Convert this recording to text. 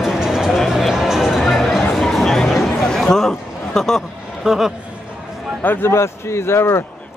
That's the best cheese ever.